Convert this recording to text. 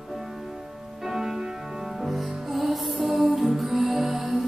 A photograph.